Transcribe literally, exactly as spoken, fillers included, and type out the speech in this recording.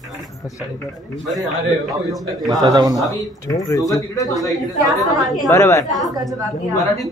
बता जाऊ ना. आम्ही दोघं तिकडे, दोघं इकडे. बरोबर. इसका जवाब दिया. मराठीत.